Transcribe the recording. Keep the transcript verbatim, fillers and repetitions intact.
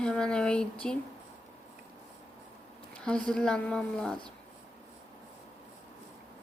Hemen eve gideyim. Hazırlanmam lazım.